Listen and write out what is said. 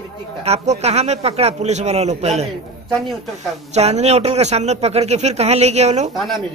आपको कहाँ में पकड़ा पुलिस वाला लोग पहले? चांदनी होटल का। चांदनी होटल के सामने पकड़ के फिर कहाँ ले गए वो लोग? थाना में।